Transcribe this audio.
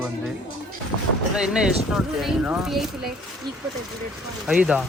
ಬಂದ್ವಿ. ಎಲ್ಲ ಇನ್ನೂ ಎಷ್ಟು ನೋಡ್ತೀಯ ನೀನು? ಐದಾ?